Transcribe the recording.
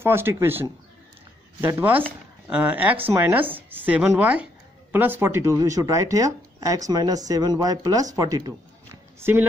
First equation, that was x minus 7y plus 42. We should write here x minus 7y plus 42. Similar.